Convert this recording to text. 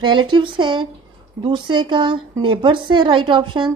Relatives है, दूसरे का नेबर्स है राइट ऑप्शन।